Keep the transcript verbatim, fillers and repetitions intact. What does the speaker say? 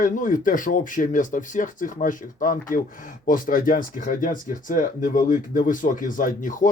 Ну і те, що общее место всіх цих наших танків, пострадянських, радянських, це невелик, невисокий задній ход.